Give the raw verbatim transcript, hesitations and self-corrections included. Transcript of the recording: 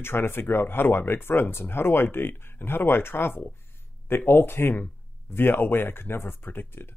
Trying to figure out how do I make friends and how do I date and how do I travel. They all came via a way I could never have predicted.